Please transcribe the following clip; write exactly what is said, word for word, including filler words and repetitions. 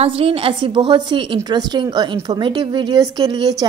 नाजरीन, ऐसी बहुत सी इंटरेस्टिंग और इंफॉर्मेटिव वीडियोस के लिए।